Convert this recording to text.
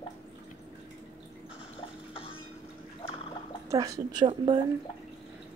That's the jump button.